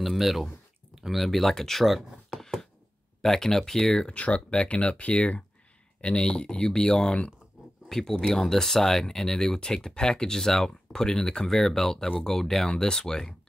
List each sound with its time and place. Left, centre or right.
0.0 s speech: centre
2.3 s a sound: centre
3.2 s speech: centre
4.1 s speech: left